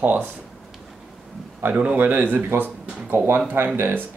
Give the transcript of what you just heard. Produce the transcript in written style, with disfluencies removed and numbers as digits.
Because I don't know whether is it because got one time there's